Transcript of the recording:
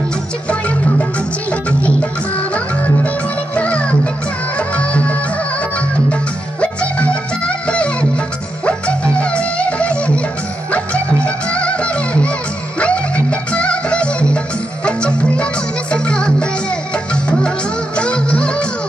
வச்சு குழம்பும் வச்சு இருக்கேன் மாமாவே உனக்காகத்தான். உச்சி மலை காத்துல, உச்சத்துல வேர்க்குது, மச்சமுள்ள மாமன மல்லு கட்ட பாக்குது, பச்சை புள்ள மனசு தாங்கல. ஓ.